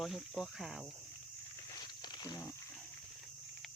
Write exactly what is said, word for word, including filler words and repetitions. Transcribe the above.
เห็ดกอขาว พี่น้อง